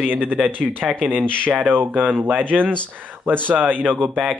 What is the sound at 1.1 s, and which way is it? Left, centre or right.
Speech, right.